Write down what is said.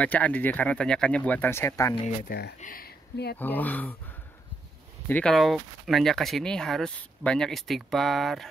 Bacaan di dia karena tanjakannya buatan setan nih gitu. Lihat guys. Jadi kalau nanjak ke sini harus banyak istighfar.